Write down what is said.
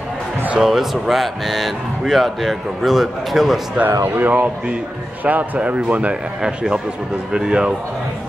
So it's a wrap, man. We out there gorilla killer style. We all beat. Shout out to everyone that actually helped us with this video.